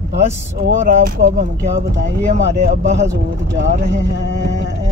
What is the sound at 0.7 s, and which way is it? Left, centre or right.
Speech, right.